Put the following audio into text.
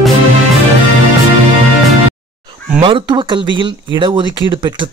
மருத்துவ கல்வியில் இடஒதுக்கீடு பெற்று